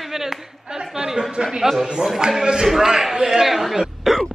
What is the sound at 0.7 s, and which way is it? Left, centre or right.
A man's voice, right.